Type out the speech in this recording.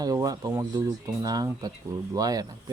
Ginagawa pag magdudugtong ng patcord wire.